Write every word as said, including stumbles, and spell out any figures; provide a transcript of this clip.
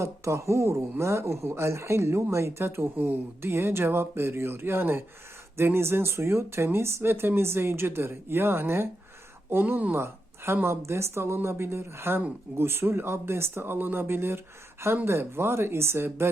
Tahuru ma'uhu el-hillu meytetuhu diye cevap veriyor. Yani denizin suyu temiz ve temizleyicidir. Yani onunla hem abdest alınabilir, hem gusül abdesti alınabilir, hem de var ise.